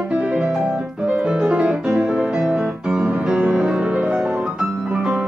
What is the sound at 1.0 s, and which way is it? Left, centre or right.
Piano, centre.